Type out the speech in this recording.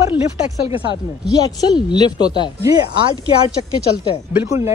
Lift axle के साथ में। ये एक्सल लिफ्ट होता है। ये 8 के 8 चक्के चलते हैं, बिल्कुल नए।